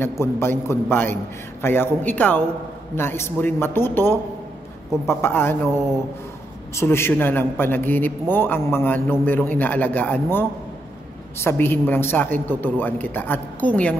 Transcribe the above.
Nag-combine-combine. Kaya kung ikaw, nais mo rin matuto kung papaano solusyonan ang panaginip mo, ang mga numerong inaalagaan mo, sabihin mo lang sa akin, tuturuan kita. At kung yung